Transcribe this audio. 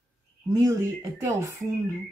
Lily até ao fundo.